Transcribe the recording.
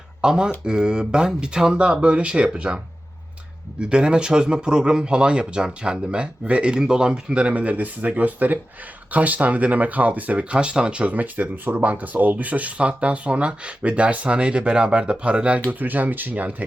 Ama ben bir tane daha böyle şey yapacağım. Deneme çözme programı falan yapacağım kendime ve elimde olan bütün denemeleri de size gösterip kaç tane deneme kaldıysa ve kaç tane çözmek istedim soru bankası olduysa şu saatten sonra ve dershaneyle beraber de paralel götüreceğim için yani tek.